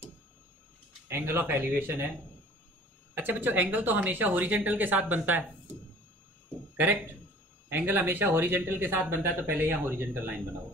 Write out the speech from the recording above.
Angle of elevation है। अच्छा बच्चों, एंगल तो हमेशा हॉरिजॉन्टल के साथ बनता है, करेक्ट? एंगल हमेशा हॉरिजॉन्टल के साथ बनता है, तो पहले यहाँ हॉरिजॉन्टल लाइन बनाओ।